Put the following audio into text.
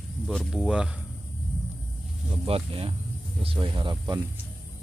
Berbuah lebat ya, sesuai harapan.